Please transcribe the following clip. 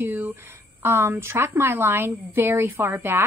To track my line very far back.